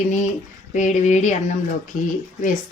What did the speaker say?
దీన్ని వేడి వేడి అన్నంలోకి వేసుకో.